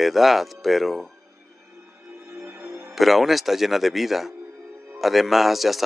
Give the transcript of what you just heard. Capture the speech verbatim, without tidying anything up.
Edad, pero... Pero aún está llena de vida. Además, ya